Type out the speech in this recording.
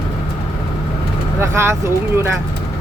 ราคาสูงอยู่นะ